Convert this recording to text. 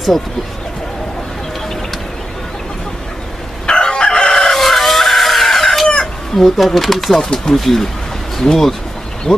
Вот так вот тридцатку крутили. Вот. Вот.